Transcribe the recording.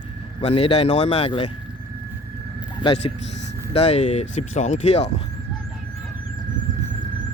วันนี้ได้น้อยมากเลย ได้ 12 เที่ยว